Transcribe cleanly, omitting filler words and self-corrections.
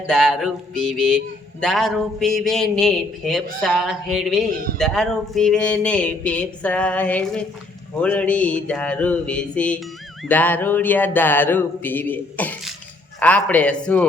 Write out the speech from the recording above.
દારૂ પીવે, દારૂ પીવે ને ફેફસા હેડવે, દારૂ પીવે ને ફેફસા હેડવે, ફૂલડી દારૂ વેચે, દારૂડિયા દારૂ પીવે. આપણે શું?